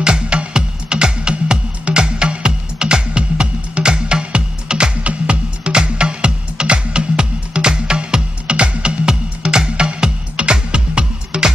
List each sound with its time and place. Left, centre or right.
0.0 s music: centre